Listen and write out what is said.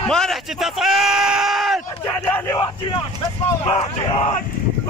ما نحكي تصعيد. رجع لأهلي واحكي. ما احكي.